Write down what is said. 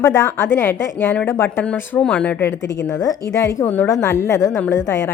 അപ്പോൾ അതിനായിട്ട് ഞാനിവിടെ ബട്ടൺ മഷ്റൂമാണ് കേട്ടോ എടുത്തിരിക്കുന്നത്. ഇതായിരിക്കും ഒന്നുകൂടെ നല്ലത് നമ്മളിത്.